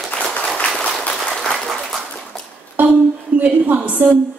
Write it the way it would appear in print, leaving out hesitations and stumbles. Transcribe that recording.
Ông Nguyễn Hoàng Sơn,